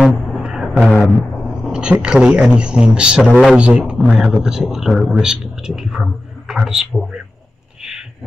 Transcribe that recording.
Particularly anything cellulosic may have a particular risk, particularly from Cladosporium.